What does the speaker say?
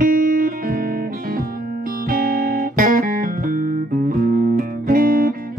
(no speech)